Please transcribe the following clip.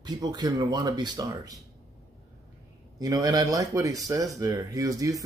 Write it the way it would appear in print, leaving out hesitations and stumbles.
People can want to be stars. You know, and I like what he says there. He goes, do you